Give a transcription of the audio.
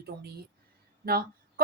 ตรงนี้ เนาะ